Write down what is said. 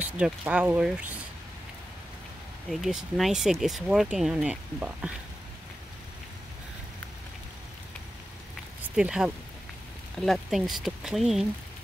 Their powers. I guess NYSEG is working on it, but still have a lot of things to clean.